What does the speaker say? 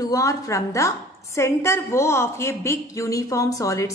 2r from the center O of a big uniform solid.